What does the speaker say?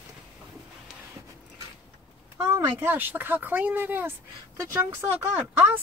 Oh my gosh, look how clean that is. The junk's all gone. Awesome.